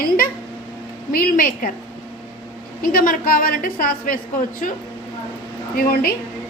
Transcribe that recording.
And meal maker. ఇంకా మనకు కావాలంటే సాస్ వేసుకోవచ్చు. ఇదిగోండి.